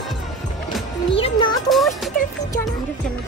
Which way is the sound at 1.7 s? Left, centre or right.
Centre.